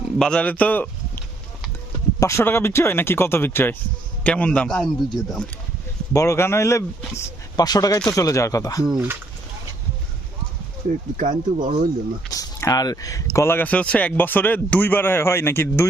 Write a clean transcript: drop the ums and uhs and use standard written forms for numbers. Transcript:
বাজারে তো 500 টাকা বিক্রি হয় নাকি কত বিক্রি হয়, কেমন দাম? কান বুঝে দাম। বড় কান হইলে 500 টাকায় তো চলে যাওয়ার কথা। কান তো বড় হইল না। আর কলা গাছে হচ্ছে এক বছরে দুইবার হয় নাকি দুই?